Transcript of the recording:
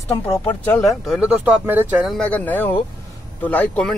System proper चल रहा है। तो हेलो दोस्तों, आप मेरे चैनल में अगर नए हो तो लाइक कमेंट।